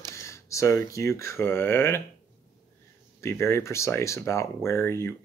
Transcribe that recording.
So you could be very precise about where you